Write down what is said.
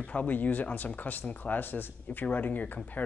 Probably use it on some custom classes if you're writing your compare.